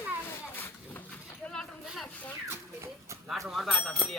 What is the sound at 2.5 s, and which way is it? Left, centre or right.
Speech, right.